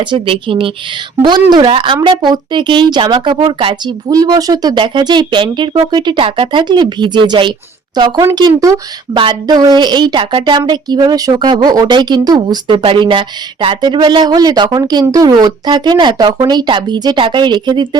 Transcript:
আছে দেখে নি। বন্ধুরা, আমরা প্রত্যেকেই জামা কাপড় কাচি, ভুলবশত দেখা যায় প্যান্টের পকেটে টাকা থাকলে ভিজে যায়। তখন কিন্তু বাধ্য হয়ে এই টাকাটা আমরা কিভাবে শোকাবো ওটাই কিন্তু বুঝতে পারি না। রাতের বেলা হলে তখন কিন্তু রোদ থাকে না, তখন এই ভিজে টাকাই রেখে দিতে।